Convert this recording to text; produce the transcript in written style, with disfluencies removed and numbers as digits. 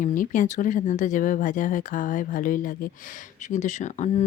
এমনি পেঁয়াজকলি সাধারণত যেভাবে ভাজা হয় খাওয়া হয় ভালোই লাগে, কিন্তু।